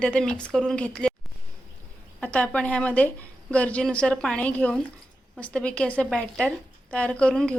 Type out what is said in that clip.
ते मिक्स करून घेतले. आता आपण ह्यामध्ये गरजेनुसार पाणी घेऊन मस्तपैकी असं बॅटर तयार करून घेऊ.